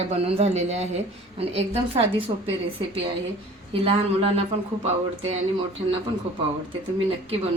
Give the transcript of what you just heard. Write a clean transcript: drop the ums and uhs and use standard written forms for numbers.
बनवून झालेले आहे आणि एकदम साधी सोपी रेसिपी आहे ही. लहान मुलांना पण खूप आवडते आणि मोठ्यांना पण खूप आवडते. तुम्ही नक्की बनवून.